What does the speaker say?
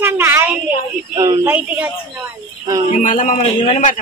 బయటకు వచ్చిన వాళ్ళు. మళ్ళీ మమ్మల్ని.